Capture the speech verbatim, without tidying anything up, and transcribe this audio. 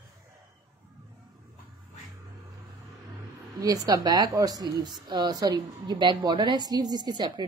ये इसका बैक और स्लीव्स, सॉरी ये बैक बॉर्डर है, स्लीव्स इसकी सेपरेट।